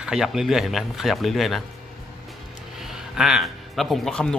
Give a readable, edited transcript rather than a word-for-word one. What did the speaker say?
ขยับเรื่อยๆเห็นไหมมันขยับเรื่อยๆนะ แล้วผมก็คำนวณ